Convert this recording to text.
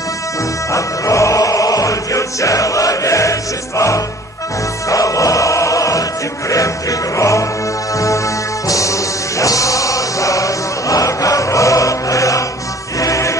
Отродью человечества сколотим крепкий гром. Пусть ярость благородная.